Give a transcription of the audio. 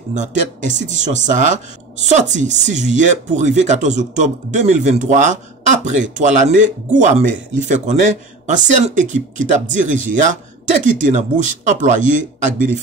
Nan tèt enstitisyon sa a, sòti 6 jiyè pou rive 14 oktòb 2023 a, aprè 3 lane gou amè. Li fè konnen ansyèn ekip ki t ap dirije a te kite nan bouch anplwaye ak.